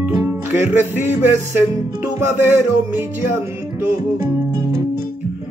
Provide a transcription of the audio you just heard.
Tú que recibes en tu madero mi llanto.